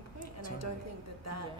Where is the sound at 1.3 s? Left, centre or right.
Right.